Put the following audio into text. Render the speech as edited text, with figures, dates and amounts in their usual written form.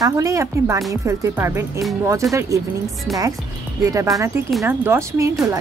তাহলেই আপনি বানিয়ে ফেলতে পারবেন এই মজাদার ইভিনিং স্ন্যাক্স, যেটা বানাতে কিনা 10 মিনিটও লাগে।